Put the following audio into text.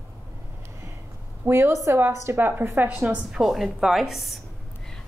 We also asked about professional support and advice.